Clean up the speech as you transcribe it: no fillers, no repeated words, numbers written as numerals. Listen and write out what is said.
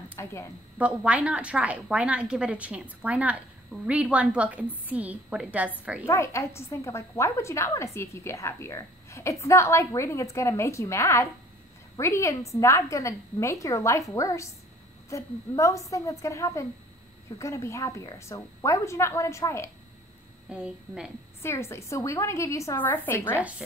Again. But why not try? Why not give it a chance? Why not read one book and see what it does for you? Right. I just think of like, why would you not want to see if you get happier? It's not like reading it's going to make you mad. Reading it's not going to make your life worse. The most thing that's going to happen, you're going to be happier. So why would you not want to try it? Amen. Seriously. So we want to give you some of our favorites.